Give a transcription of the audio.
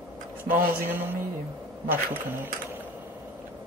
Esse marronzinho não me machuca, não.